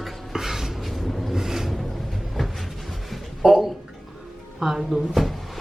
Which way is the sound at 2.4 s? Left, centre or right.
Centre.